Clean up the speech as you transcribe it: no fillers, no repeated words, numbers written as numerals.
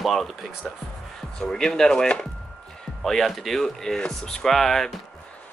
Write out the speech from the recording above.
A lot of the pink stuff. So we're giving that away. All you have to do is subscribe.